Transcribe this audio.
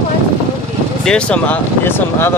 There's some other.